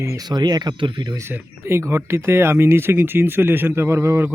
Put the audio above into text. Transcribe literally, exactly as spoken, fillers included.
Sorry একাত্তর fit হয়েছে। এই ঘরটিতে আমি নিচে কিন্তু ইনসুলেশন পেপার ব্যবহার।